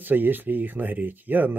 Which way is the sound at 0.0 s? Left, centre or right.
Right.